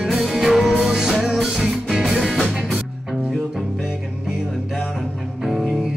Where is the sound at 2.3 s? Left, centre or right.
Centre.